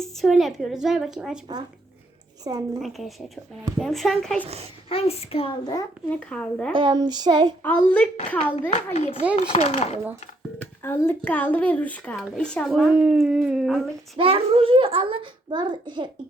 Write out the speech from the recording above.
Şöyle yapıyoruz. Ver bakayım, aç bak. Sen de. Arkadaşlar, çok merak ediyorum. Şu an kaç, hangisi kaldı? Ne kaldı? Şey. Allık kaldı. Hayır. Ne bir şey kaldı. Allık kaldı ve ruj kaldı. İnşallah allık çıkar. Ben ruju alı var.